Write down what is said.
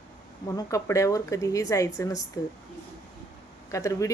म्हणून कपड्यावर कधीही जायचं नसतं, का तर व्हिडिओ.